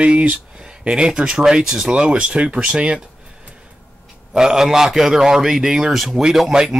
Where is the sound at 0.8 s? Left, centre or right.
Centre.